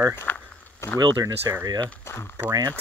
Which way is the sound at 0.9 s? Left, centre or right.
Right.